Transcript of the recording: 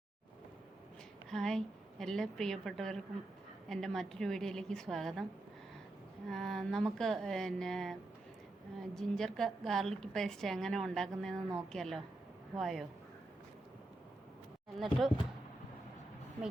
Hi, എല്ലാ പ്രിയപ്പെട്ടവർക്കും എന്റെ മറ്റൊരു വീഡിയോയിലേക്ക് സ്വാഗതം. നമുക്ക് പിന്നെ ginger garlic paste എങ്ങനെ ഉണ്ടാക്കുന്നതെന്ന് നോക്കിയാലോ? വായോ. എന്നിട്ട്.